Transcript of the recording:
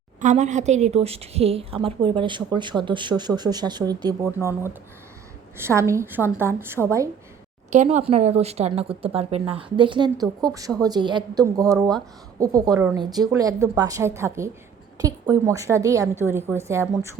আমার হাতের এই রোস্ট খেয়ে আমার পরিবারের সকল সদস্য, শ্বশুর শাশুড়ি, দেবর, ননদ, স্বামী, সন্তান সবাই, কেন আপনারা রোস্ট রান্না করতে পারবেন না? দেখলেন তো খুব সহজেই একদম ঘরোয়া উপকরণে, যেগুলো একদম বাসায় থাকে, ঠিক ওই মশলা দিয়েই আমি তৈরি করেছি। এমন।